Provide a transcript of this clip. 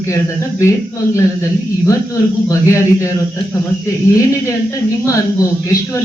ಕೇಳಿದಾಗ ಬೇತಮಂಗಲದಲ್ಲಿ ಇವತ್ತವರೆಗೂ ಬಗೆಹರಿದೇ ಇರುವಂತ ಸಮಸ್ಯೆ ಏನಿದೆ ಅಂತ ನಿಮ್ಮ ಅನುಭವಕ್ಕೆ ಎಷ್ಟು ವರ್ಷ?